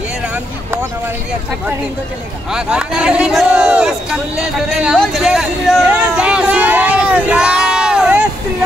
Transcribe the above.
ये राम जी बहुत हमारे लिए अच्छे भक्त हैं। हाँ, बस।